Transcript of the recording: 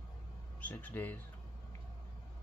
6 days.